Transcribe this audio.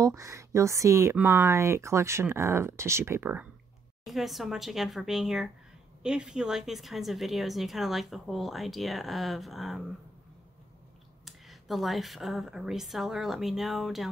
You'll see my collection of tissue paper. Thank you guys so much again for being here. If you like these kinds of videos and you kind of like the whole idea of the life of a reseller, let me know down.